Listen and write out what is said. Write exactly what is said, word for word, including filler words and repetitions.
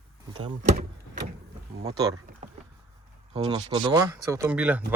Там мотор. Головна складова цього автомобіля.